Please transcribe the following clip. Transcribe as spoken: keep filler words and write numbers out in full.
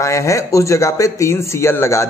हैं उस जगह पे तीन सी एल लगा।